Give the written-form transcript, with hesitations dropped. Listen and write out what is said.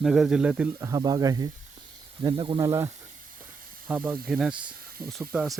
नगर जिल्ह्यातील हा बाग आहे. ज्यांना कोणाला हा बाग घेण्यास उत्सुकता असेल.